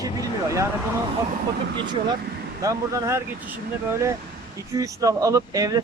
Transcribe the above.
Bilmiyor. Yani bunu bakıp bakıp geçiyorlar. Ben buradan her geçişimde böyle 2-3 dal alıp evde.